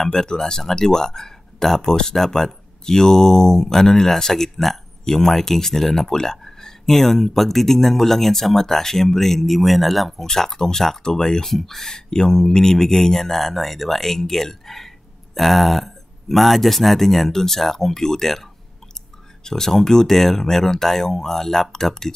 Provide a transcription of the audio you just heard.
Number 2 nasa kaliwa, tapos dapat yung ano nila sa gitna, yung markings nila na pula. Ngayon, pag titingnan mo lang yan sa mata, syempre hindi mo yan alam kung saktong-sakto ba yung binibigay niya na ano eh, 'di ba, angle. Ma-adjust natin yan dun sa computer. So sa computer, meron tayong laptop dito.